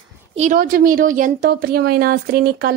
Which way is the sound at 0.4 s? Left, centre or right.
Right.